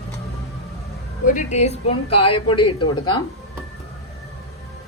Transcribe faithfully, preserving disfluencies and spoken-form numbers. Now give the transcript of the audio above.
ഒരു ടീസ്പൂൺ കായപ്പൊടി ഇട്ട് കൊടുക്കാം.